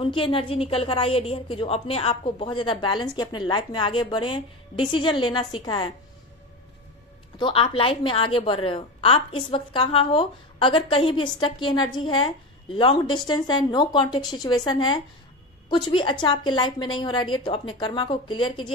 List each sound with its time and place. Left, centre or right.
0.0 s a woman's voice: left
7.3 s a woman's voice: left